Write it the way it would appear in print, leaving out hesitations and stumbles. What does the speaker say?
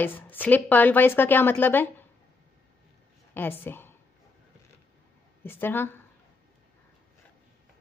Slip purl wise का क्या मतलब है? ऐसे इस तरह।